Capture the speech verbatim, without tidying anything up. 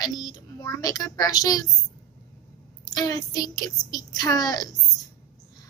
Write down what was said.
I need more makeup brushes, and I think it's because